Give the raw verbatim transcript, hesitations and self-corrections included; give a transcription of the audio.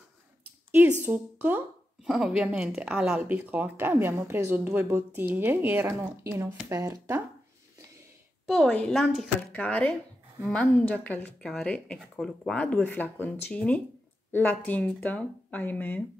Il succo, ovviamente all'albicocca, abbiamo preso due bottiglie che erano in offerta. Poi l'anticalcare, mangia calcare, eccolo qua, due flaconcini, la tinta, ahimè.